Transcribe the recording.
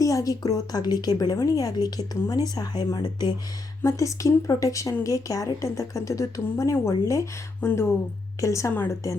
ಆಗಿ ಗ್ರೋತ್ ಆಗಲಿಕ್ಕೆ, ಬೆಳವಣಿಗೆ ಆಗಲಿಕ್ಕೆ ತುಂಬಾ ಸಹಾಯ ಮಾಡುತ್ತೆ. ಮತ್ತು ಸ್ಕಿನ್ ಪ್ರೊಟೆಕ್ಷನ್ಗೆ ಕ್ಯಾರೆಟ್ ಅಂತಕ್ಕಂಥದ್ದು ತುಂಬಾ ಒಳ್ಳೆ ಒಂದು ಕೆಲಸ ಮಾಡುತ್ತೆ.